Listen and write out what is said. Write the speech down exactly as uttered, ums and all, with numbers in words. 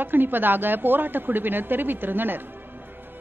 புறக்கணிப்பதாக போராட்டக் குழுவினர் தெரிவித்திருந்தனர்.